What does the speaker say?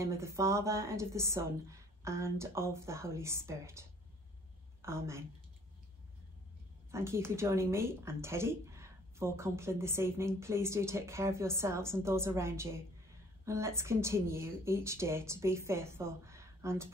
Name of the Father, and of the Son, and of the Holy Spirit. Amen. Thank you for joining me and Teddy for Compline this evening. Please do take care of yourselves and those around you. And let's continue each day to be faithful and